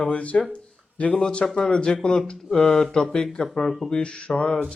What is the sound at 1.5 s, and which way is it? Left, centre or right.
Speech, left.